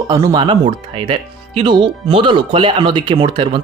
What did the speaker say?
ಅನುಮಾನ ಮೂಡ್ತಾ ಇದೆ. ಇದು ಮೊದಲು ಕೊಲೆ ಅನ್ನೋದಕ್ಕೆ ಮೂಡ್ತಾ ಇರುವಂತಹ.